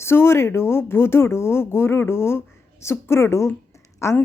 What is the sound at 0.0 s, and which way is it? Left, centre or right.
A woman's voice, left.